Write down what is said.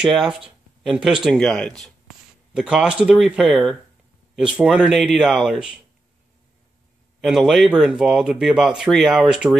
Shaft and piston guides. The cost of the repair is $480, and the labor involved would be about 3 hours to